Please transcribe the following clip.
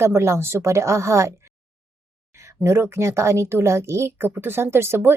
Akan berlangsung pada Ahad. Menurut kenyataan itu lagi, keputusan tersebut